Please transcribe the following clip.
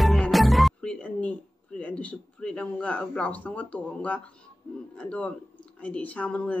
ꯐꯨꯔꯤꯠ ꯑꯅꯤ, ꯐꯨꯔꯤꯠ ꯑꯗꯨꯁꯨ ꯐꯨꯔꯤꯠ ꯑꯃꯒ ꯕ꯭ꯂꯥꯎꯁ ꯑꯃꯒ ꯇꯣꯞ ꯑꯃꯒ꯫ ꯑꯗꯣ ꯍꯥꯏꯗꯤ ꯏꯁꯥ ꯃꯅꯨꯡꯗ꯫